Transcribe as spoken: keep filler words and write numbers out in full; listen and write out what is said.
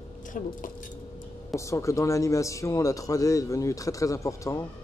Très beau. On sent que dans l'animation, la trois D est devenue très très important.